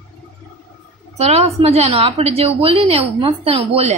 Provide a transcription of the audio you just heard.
સરસ મજાનો, આપણે જેવું બોલીને એવું મસ્તનું બોલે.